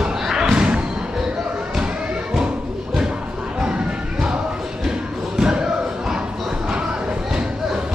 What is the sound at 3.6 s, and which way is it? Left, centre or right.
Music, right.